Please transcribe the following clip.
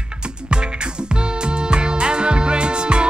And the great smoke.